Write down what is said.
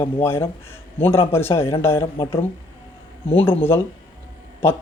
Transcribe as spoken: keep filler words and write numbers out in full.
மூவாயிரம், மூன்றாம் பரிசாக இரண்டாயிரம் மற்றும் மூன்று முதல்.